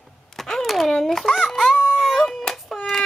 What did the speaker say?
I'm going on this one. Uh-oh. And this one.